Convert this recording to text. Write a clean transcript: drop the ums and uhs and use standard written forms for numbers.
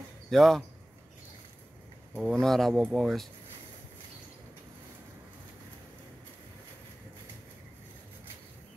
Ya. Ngono ora apa-apa wis.